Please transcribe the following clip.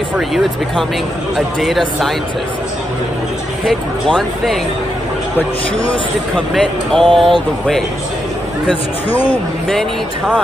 For you, it's becoming a data scientist. Pick one thing, but choose to commit all the way. Because too many times,